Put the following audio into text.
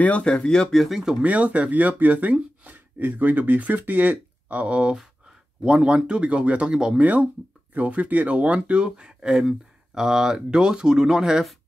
Males have ear piercing, so males have ear piercing is going to be 58 out of 112 because we are talking about male. So 58 of 12, and those who do not have